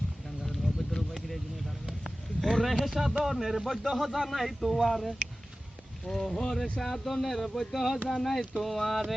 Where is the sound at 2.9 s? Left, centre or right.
Centre.